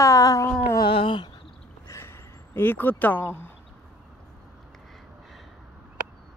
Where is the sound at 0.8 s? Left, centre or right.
Left.